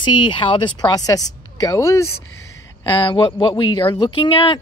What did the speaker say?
See how this process goes, what we are looking at.